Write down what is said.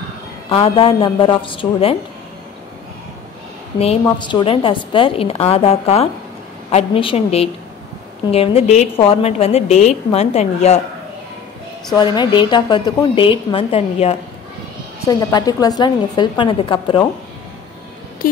Aadhaar number of student, name of student as per in Aadhaar card, admission date. இங்கே வந்து date format வந்து date, month and year. So அதே மாதிரி date of பர்த்துக்கும் date, month and year. So இந்த பர்டிகுலர்ஸ்லாம் நீங்கள் fill பண்ணதுக்கப்புறம்.